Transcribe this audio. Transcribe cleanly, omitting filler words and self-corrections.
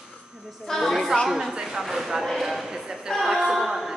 The Solomons I found were better though, because if they're flexible and